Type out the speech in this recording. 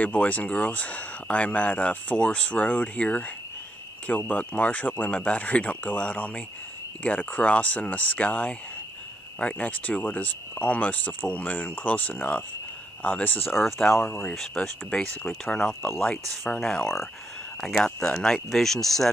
Hey boys and girls, I'm at Forest Road here, Killbuck Marsh. Hopefully my battery don't go out on me. You got a cross in the sky right next to what is almost a full moon, close enough. This is Earth Hour, where you're supposed to basically turn off the lights for an hour. I got the night vision set.